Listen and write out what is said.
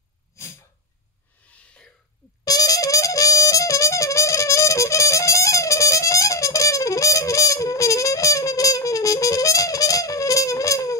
(no speech)